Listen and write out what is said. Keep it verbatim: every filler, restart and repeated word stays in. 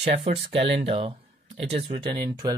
Shepherd's Calendar, it is written in twelve.